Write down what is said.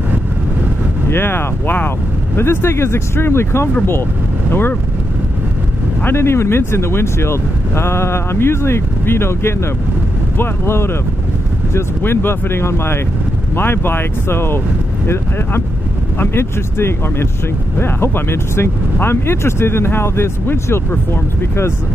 Yeah, wow. But this thing is extremely comfortable. And I didn't even mention the windshield. I'm usually, you know, getting a buttload of just wind buffeting on my bike, so I'm interesting. Yeah, I hope I'm interesting. I'm interested in how this windshield performs because